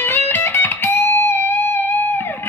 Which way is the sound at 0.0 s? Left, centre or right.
Left.